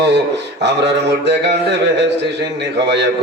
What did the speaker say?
আমরার মুর্দেগানরে বেহেশতি শিন্নি খাওয়াইয়া।